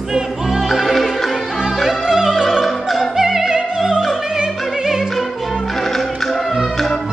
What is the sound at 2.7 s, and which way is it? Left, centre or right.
Opera, centre.